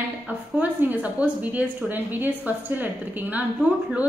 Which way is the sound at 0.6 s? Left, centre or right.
Right.